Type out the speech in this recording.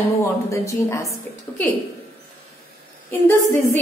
Move on to the gene aspect. Okay. In this disease,